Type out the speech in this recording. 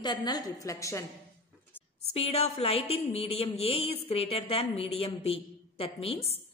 Internal reflection. Speed of light in medium A is greater than medium B. That means